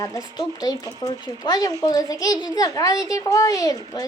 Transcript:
Наступний покручу потім, коли закінчиться Gravity Coil.